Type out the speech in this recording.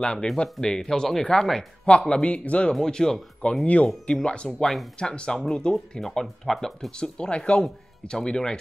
Làm cái vật để theo dõi người khác này, hoặc là bị rơi vào môi trường có nhiều kim loại xung quanh chặn sóng Bluetooth thì nó còn hoạt động thực sự tốt hay không? Thì trong video này.